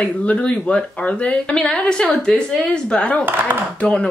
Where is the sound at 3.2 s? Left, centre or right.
Right.